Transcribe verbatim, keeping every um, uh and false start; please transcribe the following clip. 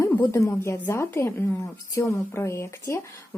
Ми будемо в'язати в цьому проєкті.